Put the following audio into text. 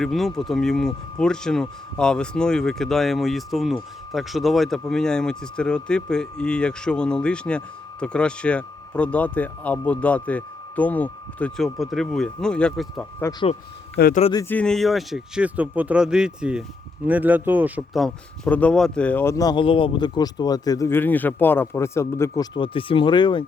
Дрібну, потім йому порчену, а весною викидаємо їстовну. Так що давайте поміняємо ці стереотипи, і якщо воно лишнє, то краще продати або дати тому, хто цього потребує. Ну, якось так. Так що традиційний ящик, чисто по традиції, не для того, щоб там продавати. Одна голова буде коштувати, вірніше, пара поросят буде коштувати 7 гривень.